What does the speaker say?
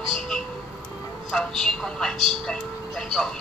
司的秀珠工藝設計製作。